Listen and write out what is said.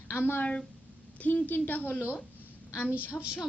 আমার থিঙ্কিংটা হলো আমি সবসময়।